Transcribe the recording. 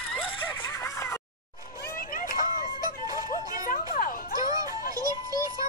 Look, it's Elmo. Dora, can you please help?